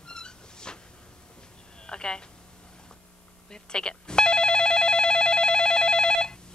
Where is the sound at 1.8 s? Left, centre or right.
Left.